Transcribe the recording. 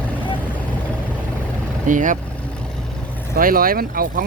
นี่ครับ ลอยๆมันเอาของ